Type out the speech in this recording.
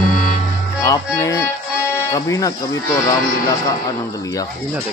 आपने कभी ना कभी तो रामलीला का आनंद लिया।